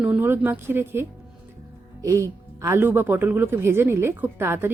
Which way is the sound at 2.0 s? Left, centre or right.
Right.